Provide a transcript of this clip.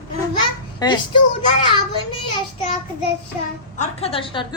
Bak işte oradan abone yaştı arkadaşlar. Arkadaşlar.